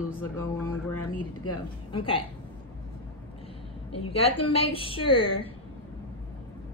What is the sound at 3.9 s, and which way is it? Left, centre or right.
Speech, left.